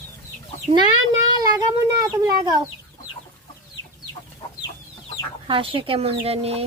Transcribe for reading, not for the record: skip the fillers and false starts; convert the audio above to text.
না না লাগাবো না, তুমি লাগাও। হাসে কেমন জানি।